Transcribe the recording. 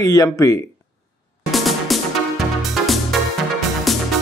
ఈ ఎంపీ.